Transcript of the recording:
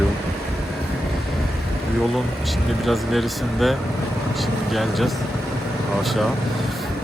Bu yolun şimdi biraz ilerisinde, şimdi geleceğiz aşağı.